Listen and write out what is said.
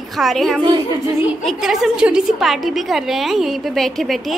खा रहे हैं हम। एक तरह से हम छोटी सी पार्टी भी कर रहे हैं यहीं पे बैठे बैठे।